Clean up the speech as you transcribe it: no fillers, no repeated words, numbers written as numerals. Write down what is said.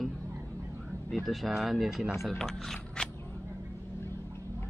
Dito siya sinasalpak.